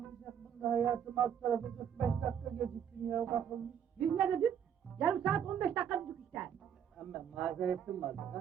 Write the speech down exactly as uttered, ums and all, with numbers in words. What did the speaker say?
Bunda hayatım alt tarafı kırk beş dakika geciktim ya, kalkılmış. Biz ne dedik? Yarım saat on beş dakika dedik işte. Ama mazeretim vardı.